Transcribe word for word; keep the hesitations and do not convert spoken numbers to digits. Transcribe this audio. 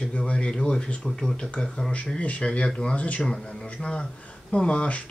Говорили, ой, физкультура такая хорошая вещь, а я думаю, а зачем она нужна? Ну, а что?